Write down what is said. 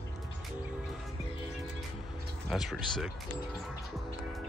That's pretty sick.